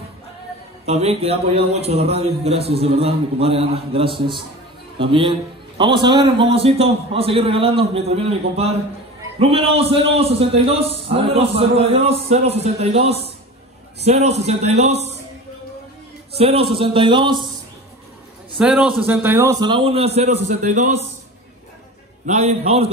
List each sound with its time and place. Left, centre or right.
0.8 s a man's voice: right
16.3 s a man's voice: right
18.6 s a man's voice: centre; by 20.8 s right
22.2 s a man's voice: right